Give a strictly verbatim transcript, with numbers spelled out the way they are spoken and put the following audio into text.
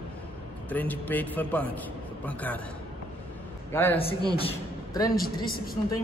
O treino de peito foi punk, foi pancada. Galera, é o seguinte, treino de tríceps não tem.